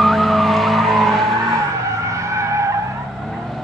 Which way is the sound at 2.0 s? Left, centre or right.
Right.